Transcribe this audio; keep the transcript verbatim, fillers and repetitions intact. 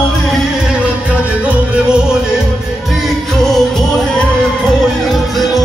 Kad je dobre volje, niko bolje pojte.